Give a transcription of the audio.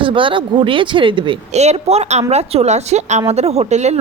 বাজার ঘুরিয়ে ছেড়ে দেবে। এরপর আমরা চলে আসি আমাদের হোটেলের।